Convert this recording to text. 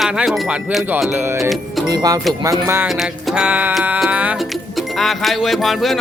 การให้ของขวัญเพื่อนก่อนเลย มีความสุขมาก ๆ นะคะ ใครอวยพรเพื่อน